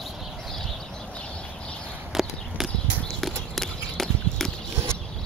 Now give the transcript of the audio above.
(no speech)